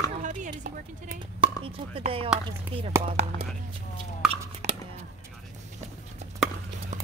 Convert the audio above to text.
Your hubby, is he working today? He took the day off. His feet are bothering him. Yeah.